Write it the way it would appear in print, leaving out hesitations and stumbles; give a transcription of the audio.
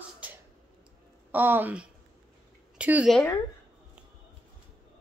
To there.